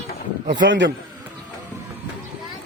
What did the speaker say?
Efendim.